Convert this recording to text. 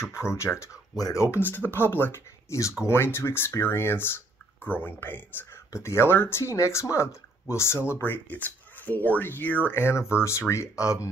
Project, when it opens to the public, is going to experience growing pains. But the LRT next month will celebrate its 4-year anniversary of